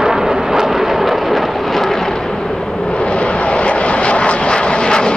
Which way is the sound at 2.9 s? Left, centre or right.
Left.